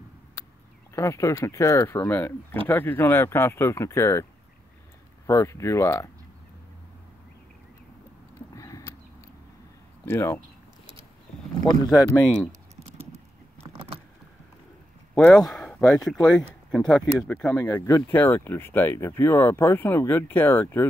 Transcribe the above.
Constitutional carry for a minute. Kentucky's going to have constitutional carry 1st of July. You know, what does that mean? Well, basically, Kentucky is becoming a good character state. If you are a person of good character,